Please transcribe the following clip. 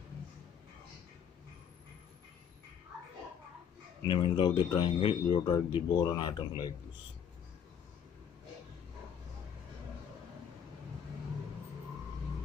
In the middle of the triangle, we have to write the boron atom like this.